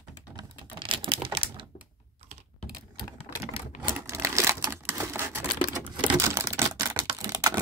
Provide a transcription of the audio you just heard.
(no speech)